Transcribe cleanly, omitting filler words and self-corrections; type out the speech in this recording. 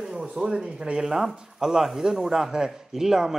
சோதனைகளை எல்லாம் அல்லாஹ் இதனூடாக இல்லாமல்.